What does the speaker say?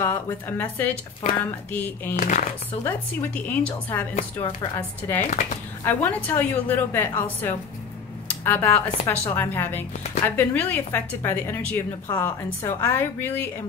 With a message from the angels. So let's see what the angels have in store for us today. I want to tell you a little bit also about a special I'm having. I've been really affected by the energy of Nepal, and so I really am